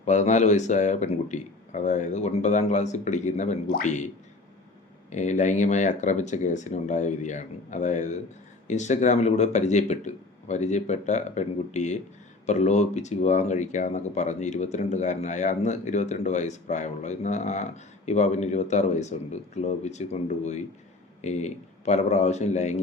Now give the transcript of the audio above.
14 വയസ്സായ പെൺകുട്ടി, അതായത് 9-ാം ക്ലാസ്സിൽ പഠിക്കുന്ന പെൺകുട്ടിയെ ലൈംഗികമായി ആക്രമിച്ച കേസിനുണ്ടായ വിധിയാണ്. അതായത് ഇൻസ്റ്റഗ്രാമിലൂടെ പരിചയപ്പെട്ട പെൺകുട്ടിയെ പ്രലോഭിപ്പിച്ച് വിവാഹം കഴിക്കാമെന്നൊക്കെ പറഞ്ഞ് 22-കാരനായ, അന്ന് 22 വയസ്സ് പ്രായമുള്ള, ഇന്ന് ആ യുവാവിന് 26 വയസ്സുണ്ട്, പ്രലോഭിപ്പിച്ച് കൊണ്ടുപോയി ഈ പല പ്രാവശ്യം.